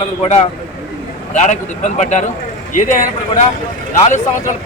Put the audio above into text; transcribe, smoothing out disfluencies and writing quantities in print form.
కూడా రావడానికి ఇబ్బంది పడ్డారు. ఏదేమైనప్పుడు కూడా 4 సంవత్సరాలు.